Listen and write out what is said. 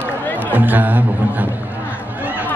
ขอบคุณครับขอบคุณครับ